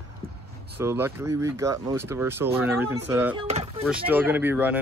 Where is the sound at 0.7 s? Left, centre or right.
Centre.